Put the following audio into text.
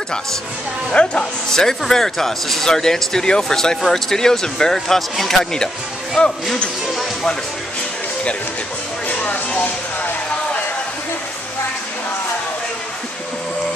Veritas. Veritas. Cypher Veritas. This is our dance studio for Cypher Art Studios and Veritas Incognita. Oh, beautiful. Wonderful. I gotta get the paperwork.